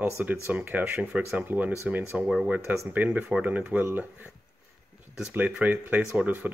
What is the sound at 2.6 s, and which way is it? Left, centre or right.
Speech, right.